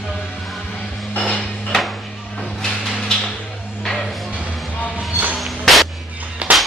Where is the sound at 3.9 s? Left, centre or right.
Centre.